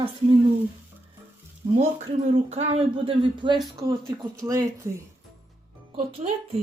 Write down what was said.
Час минув. Мокрими руками будемо виплескувати котлети. Котлети.